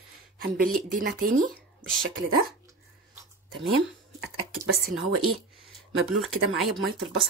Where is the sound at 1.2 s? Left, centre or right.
Right.